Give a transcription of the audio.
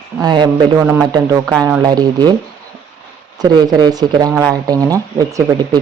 ബലൂണും മറ്റും തൂക്കാനുള്ള രീതിയിൽ ചെറിയ ചെറിയ ശിഖരങ്ങളായിട്ടിങ്ങനെ വെച്ച്.